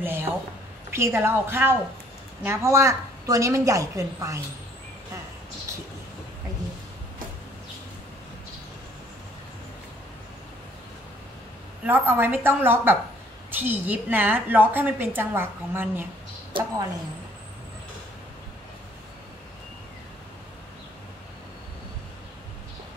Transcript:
แล้ว เพียงแต่เราเอาเข้านะเพราะว่าตัวนี้มันใหญ่เกินไป โอเค ไปดี ล็อกเอาไว้ไม่ต้องล็อกแบบถี่ยิบนะล็อกให้มันเป็นจังหวะของมันเนี่ยก็พอแล้ว